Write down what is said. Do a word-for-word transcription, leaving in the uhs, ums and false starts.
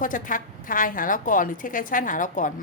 เขาจะทักทายหาเราก่อนหรือ take action หาเราก่อน